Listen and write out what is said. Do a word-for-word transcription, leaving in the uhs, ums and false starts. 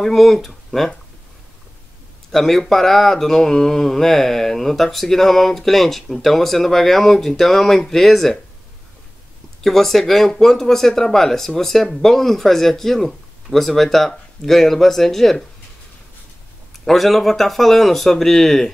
Muito, né? Tá meio parado, não, não, né? Não tá conseguindo arrumar muito cliente. Então você não vai ganhar muito. Então é uma empresa que você ganha o quanto você trabalha. Se você é bom em fazer aquilo, você vai estar ganhando bastante dinheiro. Hoje eu não vou estar falando sobre.